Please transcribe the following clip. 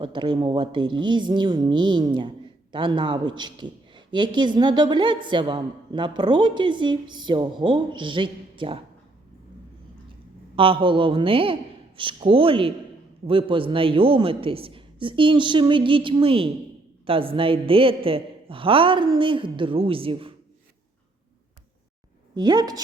Отримувати різні вміння та навички, які знадобляться вам на протязі всього життя. А головне, в школі ви познайомитесь з іншими дітьми та знайдете гарних друзів. Як